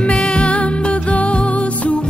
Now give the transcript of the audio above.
Remember those who